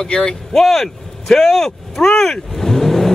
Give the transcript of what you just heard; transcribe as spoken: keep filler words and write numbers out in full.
Gary. One, two, three.